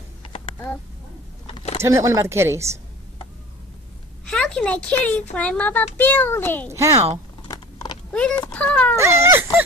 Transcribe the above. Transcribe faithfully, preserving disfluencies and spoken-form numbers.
Oh. Tell me that one about the kitties. How can a kitty climb up a building? How? With his paws.